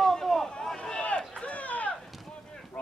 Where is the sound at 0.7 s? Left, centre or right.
Left.